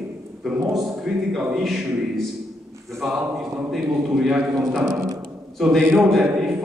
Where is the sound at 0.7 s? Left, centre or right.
Centre.